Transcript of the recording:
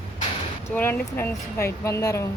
చూడండి ఫ్రెండ్స్, బయట బందారం.